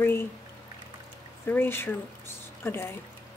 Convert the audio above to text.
Three shrimps a day.